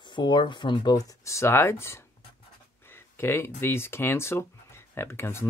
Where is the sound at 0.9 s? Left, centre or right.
Left.